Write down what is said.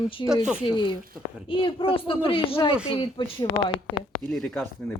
чи Та то цією. І просто воно ж- приїжджайте і відпочивайте. Или лекарственный.